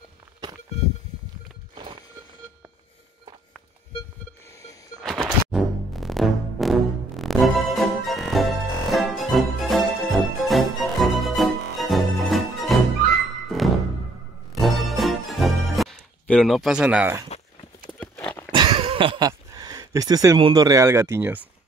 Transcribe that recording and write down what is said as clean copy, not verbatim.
Pero no pasa nada. Este es el mundo real, gatiños.